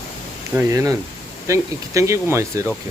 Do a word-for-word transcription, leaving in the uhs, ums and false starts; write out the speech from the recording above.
그냥 얘는 땡, 이렇게 당기고만 있어. 이렇게.